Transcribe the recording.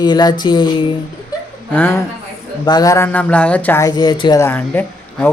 ఇలాచి వెయ్యి, బగారన్నం లాగా చాయ్ చేయొచ్చు కదా అంటే.